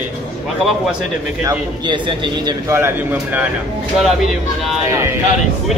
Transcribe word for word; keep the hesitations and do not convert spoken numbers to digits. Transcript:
Wakabakuwa sente mmeka? Nakubye sente nyingi, emitwalo abiri mu munaana. Emitwalo abiri mu munaana. Kale.